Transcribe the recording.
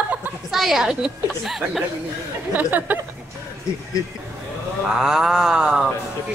Sayang. Lagi, lagi ni. Ah.